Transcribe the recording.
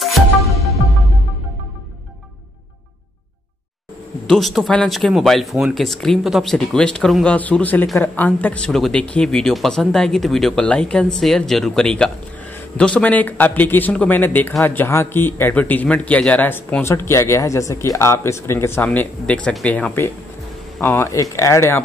दोस्तों फाइनेंस के mobile phone के स्क्रीन पर तो आपसे रिक्वेस्ट करूंगा शुरू से लेकर अंत तक इस वीडियो को देखिए। वीडियो पसंद आएगी तो वीडियो को like and share जरूर करिएगा। दोस्तों मैंने एक एप्लीकेशन को देखा जहां की एडवर्टीजमेंट किया जा रहा है, स्पॉन्सर्ड किया गया है, जैसे कि आप स्क्रीन के सामने देख सकते हैं। यहाँ पे एक ऐड यहाँ।